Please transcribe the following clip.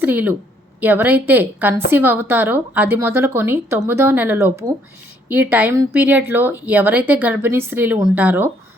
స్త్రీలు ఎవరైతే కన్సీవ్ అవుతారో అది మొదలుకొని 9వ నెలలోపు ఈ టైం పీరియడ్లో ఎవరైతే గర్భిణీ స్త్రీలు ఉంటారో.